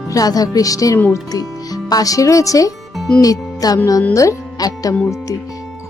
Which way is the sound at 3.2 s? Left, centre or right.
Left.